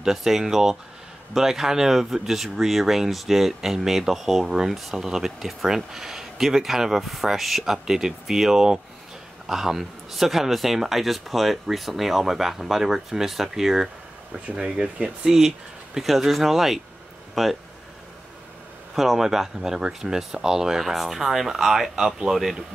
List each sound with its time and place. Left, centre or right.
0.0 s speech: centre
14.5 s speech: right
15.3 s speech: centre
18.9 s speech: centre